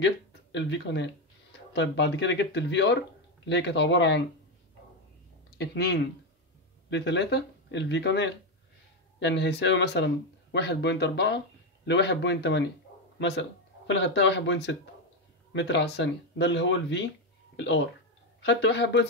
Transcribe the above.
جبت ال V canal. طيب بعد كده جبت ال VR اللي هي كانت عبارة عن 2 ل3 ال V canal، يعني هيساوي مثلا 1.4 ل1.8 مثلا، فأنا خدتها 1.6 متر على الثانية، ده اللي هو ال V ال R. خدت 1.